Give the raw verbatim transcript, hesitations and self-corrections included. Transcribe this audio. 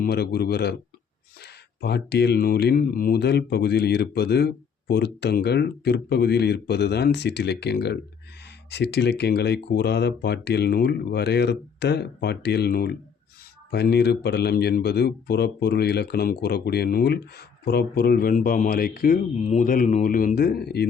குமரகுருபரர். பாட்டியல் நூலின் முதல் பகுதியில் இருப்பது பொருத்தங்கள், பிற்பகுதியில் இருப்பதுதான் சிற்றிலக்கியங்கள். சிற்றிலக்கியங்களை கூறாத பாட்டியல் நூல் வரையறுத்த பாட்டியல் நூல். பன்னிரு படலம் என்பது புறப்பொருள் இலக்கணம் கூறக்கூடிய நூல். புறப்பொருள் வெண்பா மாலைக்கு முதல் நூல் வந்து.